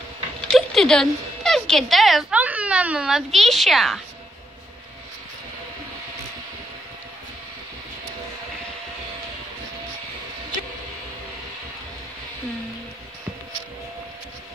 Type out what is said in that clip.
Let's get this from Mama Disha.